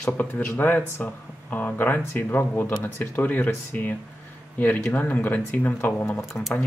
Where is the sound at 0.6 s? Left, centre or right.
Left.